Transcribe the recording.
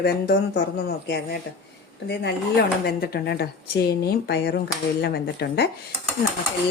വെന്തോന്ന് തുറന്ന് നോക്കിയായിരുന്നു കേട്ടോ. അപ്പം ഇത് നല്ലോണം വെന്തിട്ടുണ്ട് കേട്ടോ. ചേനയും പയറും കായും എല്ലാം വെന്തിട്ടുണ്ട്. നമുക്കെല്ലാം.